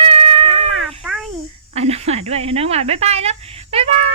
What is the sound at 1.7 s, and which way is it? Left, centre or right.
Speech, centre.